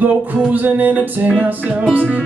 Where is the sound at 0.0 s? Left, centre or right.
Right.